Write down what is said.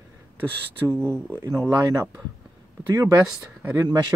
to line up. But do your best. I didn't measure.